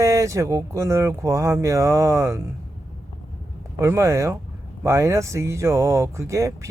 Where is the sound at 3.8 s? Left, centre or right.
Right.